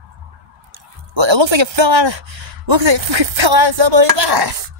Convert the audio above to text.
It looks like it fell out of somebody's ass.